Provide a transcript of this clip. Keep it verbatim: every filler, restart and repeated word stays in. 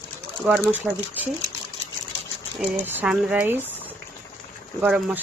গরম মশলা দিচ্ছি, এই যে সানরাইজ গরম মশলা।